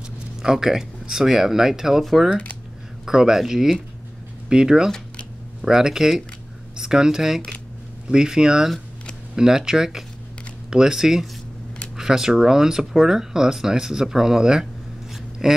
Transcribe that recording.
Okay, so we have Night Teleporter, Crobat G, Beedrill, Raticate, Skuntank, Leafeon, Manectric, Blissey, Professor Rowan supporter. Oh, that's nice. There's a promo there.